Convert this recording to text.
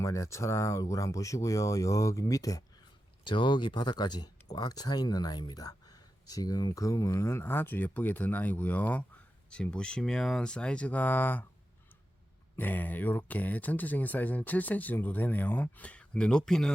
마리아 철화 얼굴 한번 보시고요. 여기 밑에 저기 바닥까지 꽉 차 있는 아이입니다. 지금 금은 아주 예쁘게 든 아이고요. 지금 보시면 사이즈가 네, 요렇게 전체적인 사이즈는 7cm 정도 되네요. 근데 높이는